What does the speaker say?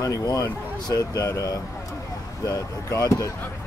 One said that God that.